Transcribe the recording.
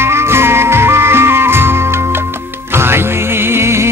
Ai.